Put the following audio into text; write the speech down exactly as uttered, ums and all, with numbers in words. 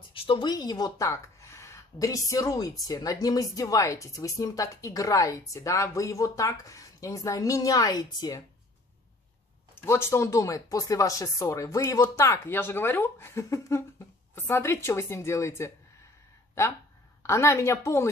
Что вы его так дрессируете, над ним издеваетесь, вы с ним так играете, да, вы его так, я не знаю, меняете. Вот что он думает после вашей ссоры. Вы его так, я же говорю, посмотрите, что вы с ним делаете, да? Она меня полностью